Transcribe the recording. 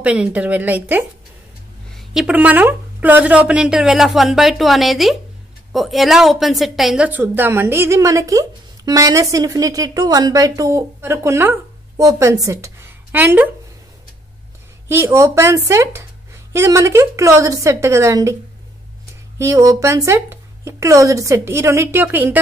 Open interval అయితే ఇప్పుడు మనం closed open interval of 1/2 అనేది ఎలా ఓపెన్ సెట్ అయిందో చూద్దామండి. ఇది మనకి minus infinity to 1/2 వరకు ఉన్న open set. And ఈ ఓపెన్ సెట్ ఇది మనకి క్లోజ్డ్ సెట్ కదండి. ఈ ఓపెన్ సెట్, ఈ క్లోజ్డ్ సెట్, ఈ రెండింటి యొక్క ఇంటర్